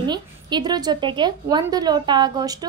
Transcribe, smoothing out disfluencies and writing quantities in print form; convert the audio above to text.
ಇದ್ರ ಜೊತೆಗೆ ಒಂದು ಲೋಟ ಆಗೋಷ್ಟು.